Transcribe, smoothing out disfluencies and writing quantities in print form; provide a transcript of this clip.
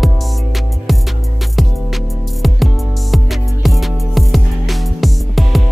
Perfumes.